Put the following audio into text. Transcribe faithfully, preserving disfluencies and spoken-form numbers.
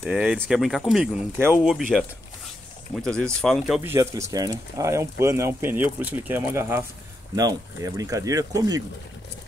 É, eles querem brincar comigo, não quer o objeto. Muitas vezes falam que é o objeto que eles querem, né? Ah, é um pano, é um pneu, por isso ele quer uma garrafa. Não, é brincadeira comigo.